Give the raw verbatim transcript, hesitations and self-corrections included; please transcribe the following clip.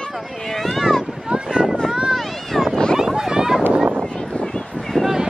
From here.